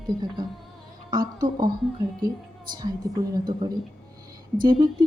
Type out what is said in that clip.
থাকা আত্ম অহংকারকে ছাইতে পরিণত করে। যে ব্যক্তি।